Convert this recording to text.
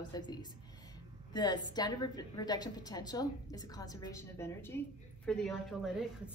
Of these. The standard reduction potential is a conservation of energy. For the electrolytic, let's